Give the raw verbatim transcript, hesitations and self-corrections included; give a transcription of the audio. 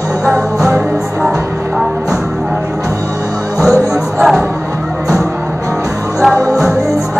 Forgot what it's like. What it's like. Forgot what it's like.